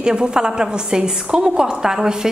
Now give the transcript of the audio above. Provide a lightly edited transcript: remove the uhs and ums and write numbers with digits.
Eu vou falar para vocês como cortar o efeito.